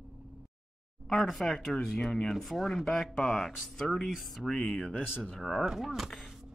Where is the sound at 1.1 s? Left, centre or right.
Centre.